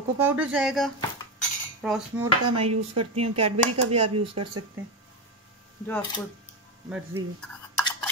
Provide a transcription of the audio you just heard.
Cocoa powder जाएगा, रॉसमोर का मैं यूज़ करती हूँ, कैडबरी का भी आप यूज़ कर सकते हैं, जो आपको मर्ज़ी हो।